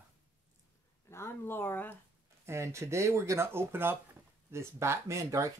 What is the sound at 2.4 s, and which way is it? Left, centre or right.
Speech, right.